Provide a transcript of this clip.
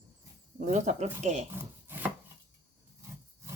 หรือสับปะรดแก่